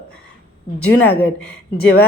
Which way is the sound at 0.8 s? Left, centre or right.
Centre.